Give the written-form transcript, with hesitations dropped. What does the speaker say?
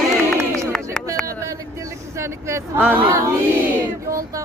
Birlik, beraberlik, dirlik, düzenlik versin. Amin. Yolda.